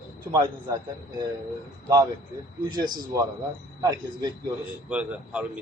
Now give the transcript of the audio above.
Tüm Aydın zaten davetli. Ücretsiz bu arada. Herkesi bekliyoruz. Bu arada Harun.